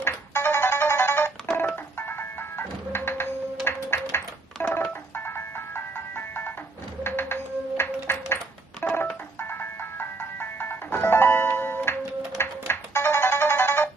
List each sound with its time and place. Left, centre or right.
0.0 s music: left
4.6 s telephone dialing: left
5.1 s music: left